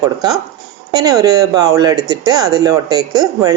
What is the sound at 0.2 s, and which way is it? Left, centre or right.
Speech, centre.